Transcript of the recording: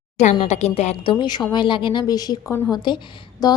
রান্নাটা কিন্তু একদমই সময় লাগে না বেশিক্ষণ হতে, 10।